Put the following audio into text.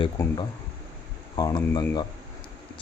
లేకుండా ఆనందంగా.